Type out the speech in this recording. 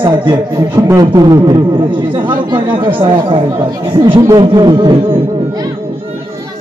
ساتھ دِتھ۔ یِم چھِ محبتہٕ لوٗکھ ییٚتہِ۔ یہِ چھُ ہر کُنہِ نفرس سوال کرٕنۍ پتہٕ۔ یِم چھِ محبتہٕ لوٗکھ ییٚتہِ۔